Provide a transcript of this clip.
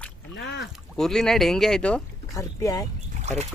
कुर्ली नाही, ढेंगे आहे तो. खरपी आहे. खरपी.